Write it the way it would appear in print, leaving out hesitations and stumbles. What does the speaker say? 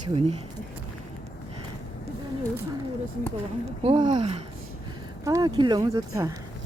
좋네. 회전이 5,000원 그랬으니까 왕복. 와, 아, 길 너무 좋다.